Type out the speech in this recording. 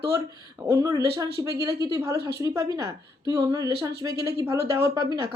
তোর অন্য রিলেশনশিপে গেলে কি তুই ভালো শাশুড়ি পাবি না? তুই অন্য রিলেশনশিপে গেলে কি ভালো দেওয়ার পাবি না?